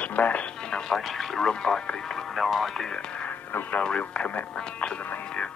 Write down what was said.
Mess, basically run by people with no idea and with no real commitment to the media.